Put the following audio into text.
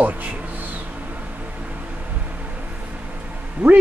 Coches.